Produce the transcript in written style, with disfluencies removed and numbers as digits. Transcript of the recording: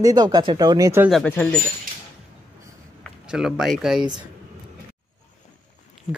দিয়ে দাও কাছেটা, ও নিয়ে চলে যাবে, চলে যাবে। চলো বাই গাইজ।